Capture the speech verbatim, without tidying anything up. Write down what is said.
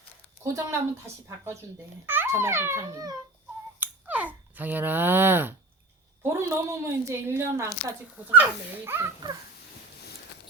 고장나면 다시 바꿔준대. 전화기 상인. 상현아. 보름 넘으면 이제 일 년 안까지 고장나면 에이에스.